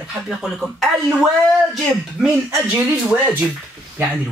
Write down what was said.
حاب يقول لكم الواجب من أجل الواجب، يعني.